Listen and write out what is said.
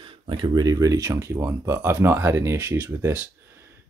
Like a really, really chunky one. But I've not had any issues with this.